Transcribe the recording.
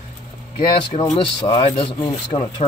Gasket on this side doesn't mean it's going to turn.